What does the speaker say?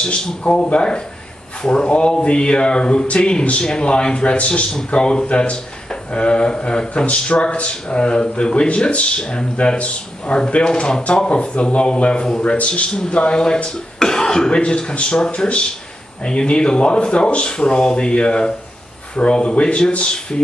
System callback for all the routines inline RadSystems code that construct the widgets and that are built on top of the low-level RadSystems dialect widget constructors. And you need a lot of those for all the widgets,